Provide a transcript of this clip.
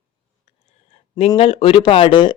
നിങ്ങൾ ഒരുപാട്